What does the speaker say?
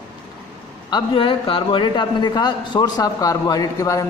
अब जो है कार्बोहाइड्रेट आपने देखा, source of carbohydrate के बारे में।